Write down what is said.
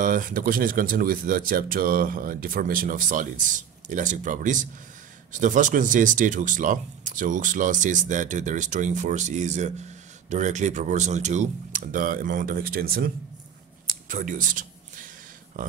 The question is concerned with the chapter deformation of solids, elastic properties. So the first question says state Hooke's law. So Hooke's law says that the restoring force is directly proportional to the amount of extension produced.